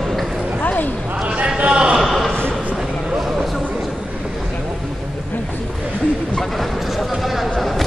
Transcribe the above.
Ay.